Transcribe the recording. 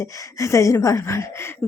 তাই জন্য বারবার।